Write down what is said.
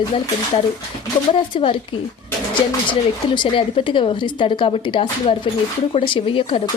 ప్రయోజనాలు పొందుతారు. కుంభరాశి వారికి జన్మించిన వ్యక్తులు శని అధిపతిగా వ్యవహరిస్తాడు కాబట్టి రాశుల వారిపైన ఎప్పుడూ కూడా శివయ్య యొక్క అనుగ్రహం.